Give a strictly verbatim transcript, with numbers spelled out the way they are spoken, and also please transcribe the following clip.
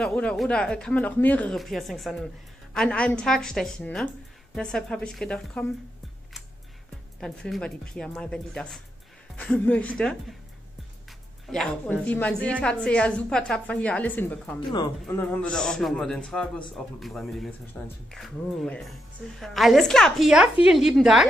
Oder, oder kann man auch mehrere Piercings an, an einem Tag stechen, ne? Deshalb habe ich gedacht, komm, dann filmen wir die Pia mal, wenn die das möchte. Ja, und wie man sieht, hat sie ja super tapfer hier alles hinbekommen. Genau, und dann haben wir da auch nochmal den Tragus, auch mit einem drei Millimeter Steinchen. Cool. Super. Alles klar, Pia, vielen lieben Dank.